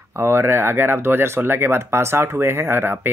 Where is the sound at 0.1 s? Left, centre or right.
Right.